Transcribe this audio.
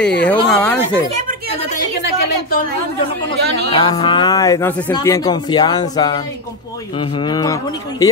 Es un avance. El detalle es que en aquel entonces yo no conocía. Ajá, no se sentía en confianza. Y con Pollo. Y